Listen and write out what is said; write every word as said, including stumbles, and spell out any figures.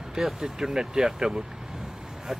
Пертиттуннаттиартавут.